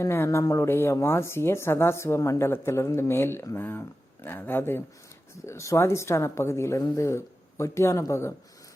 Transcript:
நம்மளுடைய வாசியை சதாசிவ மண்டலத்திலிருந்து மேல், அதாவது சுவாதிஷ்டான பகுதியிலிருந்து ஒட்டியான.